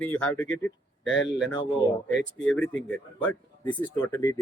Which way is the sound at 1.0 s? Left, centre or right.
Left.